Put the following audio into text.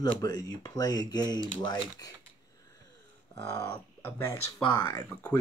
Number and you play a game like a match five, a quick.